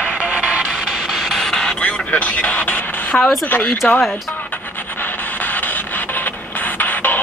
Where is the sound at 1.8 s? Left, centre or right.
Left.